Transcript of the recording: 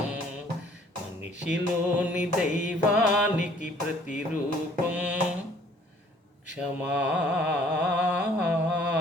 మనిషిలోని దైవానికి ప్రతిరూపం క్షమా.